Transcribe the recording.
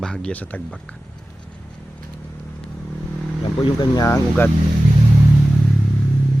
Bahagya sa tagbak. Yan po yung kanyang ugat.